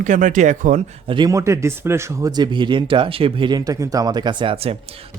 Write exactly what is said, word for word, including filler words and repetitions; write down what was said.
ক্যামেরাটি এখন রিমোটের ডিসপ্লে সহ যে ভেরিয়েন্টটা, সেই ভেরিয়েন্টটা কিন্তু আমাদের কাছে আছে।